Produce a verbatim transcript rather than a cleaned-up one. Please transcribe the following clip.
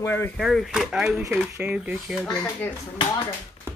Where I wish I saved the children. I get some water.